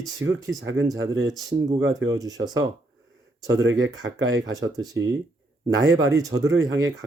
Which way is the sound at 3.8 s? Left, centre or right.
Right.